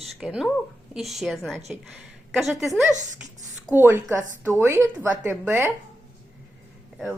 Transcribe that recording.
Ну, і ще, значить. Каже: "Ти знаєш, сколько стоїть в АТБ?"